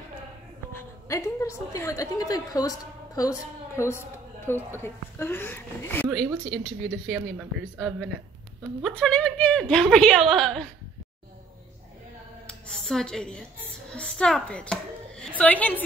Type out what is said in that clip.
I think there's something like, I think it's like post, post, post, post, okay. We were able to interview the family members of Vanessa. What's her name again? Gabriella. Such idiots. Stop it. So I can't see.